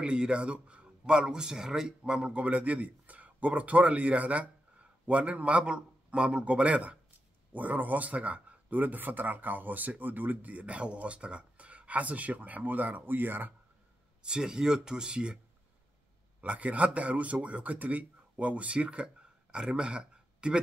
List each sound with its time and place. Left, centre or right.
0.0 s speech: right
7.5 s speech: right
13.0 s speech: right
14.2 s speech: centre
16.3 s speech: right